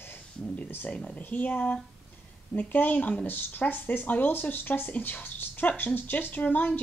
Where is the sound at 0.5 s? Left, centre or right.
Left.